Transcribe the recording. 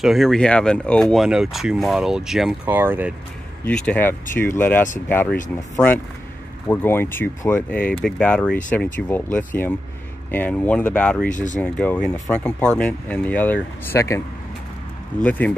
So here we have an 0102 model Gemcar that used to have two lead acid batteries in the front. We're going to put a big battery, 72 volt lithium, and one of the batteries is going to go in the front compartment and the other second lithium